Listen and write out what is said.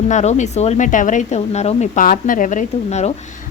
ఉన్నారో, మీ సోల్మేట్ ఎవరైతే ఉన్నారో, మీ పార్ట్నర్ ఎవరైతే ఉన్నారో.